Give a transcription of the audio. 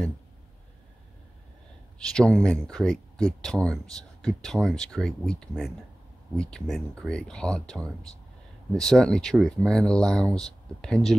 Strong men create good times. Good times create weak men. Weak men create hard times. And it's certainly true, if man allows the pendulum